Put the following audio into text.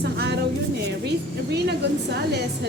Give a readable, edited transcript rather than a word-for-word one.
Isang araw yun eh. Rina Gonzalez,